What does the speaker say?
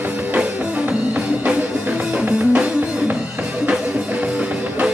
(no speech)